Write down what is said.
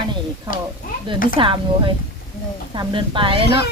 นี่เข้าเดือนที่ 3 อยู่เฮ้ย 3 เดือนปลายแล้วเนาะ.